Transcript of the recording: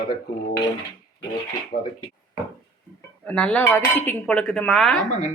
வதக்குவோம். Okay, வதக்கி நல்லா வதக்கிட்டீங்க போலக்குதுமா. ஆமாங்க.